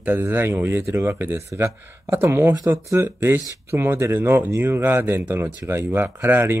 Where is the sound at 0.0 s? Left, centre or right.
Centre.